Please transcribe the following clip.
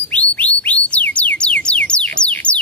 (no speech)